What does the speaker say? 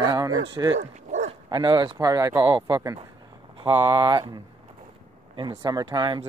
Around and shit. I know it's probably like all fucking hot and in the summer times.